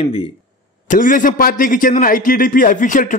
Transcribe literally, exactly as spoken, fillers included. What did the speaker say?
తెలుగుదేశం పార్టీకి చెందిన ITDP official.